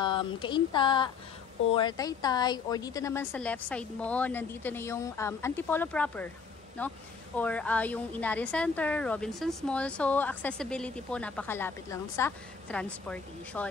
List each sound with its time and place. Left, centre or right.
0.0 s a woman's voice: centre